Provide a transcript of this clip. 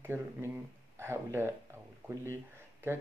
من هؤلاء أو لكل كاتب.